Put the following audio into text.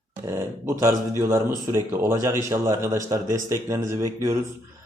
Bu tarz videolarımız sürekli olacak inşallah arkadaşlar. Desteklerinizi bekliyoruz.